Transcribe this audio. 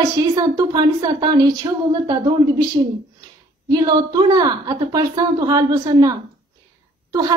شیسان تو پھانی سان تان چھلو تا دون دی بشینی۔ یلو تونا ات پرسان تو حال بسنا۔ تو۔